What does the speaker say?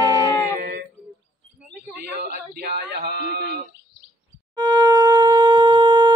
द्वितीयो अध्यायः।